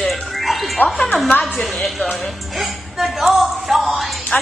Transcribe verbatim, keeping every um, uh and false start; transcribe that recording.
I can imagine it though. It's the dark side.